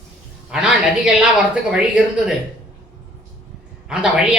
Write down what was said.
ஆனால் நதிகள்லாம் வரத்துக்கு வழி இருந்தது. அந்த வழி.